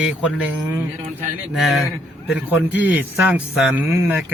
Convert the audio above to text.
คนหนึ่ง นะ เป็นคนที่สร้างสรรค์นะ